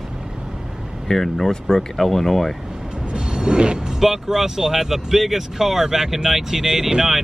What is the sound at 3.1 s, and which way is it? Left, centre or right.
Music, right.